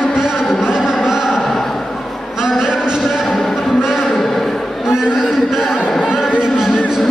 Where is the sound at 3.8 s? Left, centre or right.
Centre.